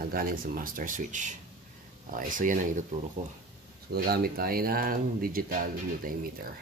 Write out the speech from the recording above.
Galing sa master switch. Okay, so yan ang ituturo ko. So gagamit tayo ng digital multimeter.